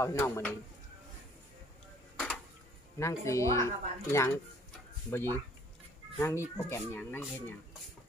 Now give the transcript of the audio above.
พี่น้องมื้อนี้ นางสิหยังบ่ยิง นางมีโปรแกรมหยัง นางเฮ็ดหยัง